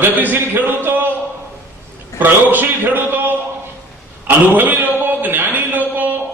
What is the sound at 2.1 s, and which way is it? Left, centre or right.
A man's voice, right.